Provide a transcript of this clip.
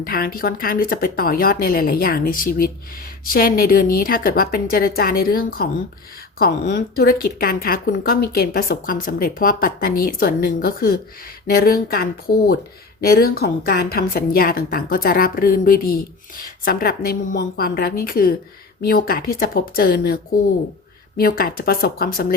ทางที่ค่อนข้างที่จะไปต่อยอดในหลาย ๆ อย่างในชีวิต เช่นในเดือนนี้ถ้าเกิดว่าเป็นเจรจาในเรื่องของธุรกิจการค้าคุณก็มีเกณฑ์ประสบความสำเร็จเพราะว่าปัตตานีส่วนหนึ่งก็คือในเรื่องการพูด ในเรื่องของการทำสัญญาต่างๆ ก็จะราบรื่นด้วยดี สำหรับในมุมมองความรักนี่คือ มีโอกาสที่จะพบเจอเนื้อคู่ มีโอกาสจะประสบความสำเร็จ